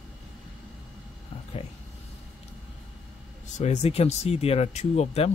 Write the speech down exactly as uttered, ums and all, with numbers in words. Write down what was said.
Okay, so as you can see, there are two of them.